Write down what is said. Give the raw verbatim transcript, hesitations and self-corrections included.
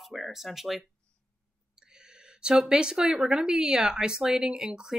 Essentially. So basically, we're gonna be uh, isolating and cleaning.